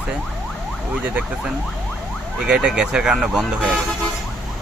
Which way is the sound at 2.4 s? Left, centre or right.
Centre.